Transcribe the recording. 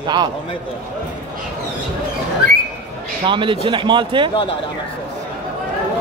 تعال. ما يطير. كامل الجنح مالته؟ لا لا لا، مخصوص.